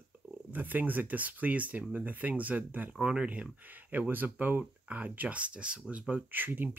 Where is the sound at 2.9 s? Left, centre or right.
Right.